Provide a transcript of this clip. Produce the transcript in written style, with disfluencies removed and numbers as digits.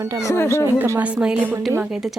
ఇంకా మా స్మైలీ పుట్టి మాకైతే.